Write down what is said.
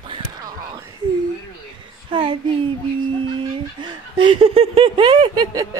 Hi, baby.